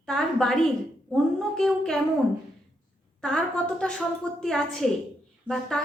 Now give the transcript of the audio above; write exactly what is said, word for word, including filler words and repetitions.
তার বাড়ির অন্য কেউ কেমন, তার কতটা সম্পত্তি আছে বা তার।